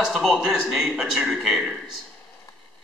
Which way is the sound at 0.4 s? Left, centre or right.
Centre.